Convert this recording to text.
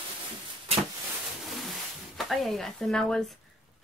Oh yeah, you guys, and that was